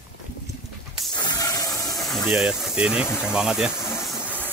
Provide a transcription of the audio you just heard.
Ini dia ya, seperti ini, kencang banget ya.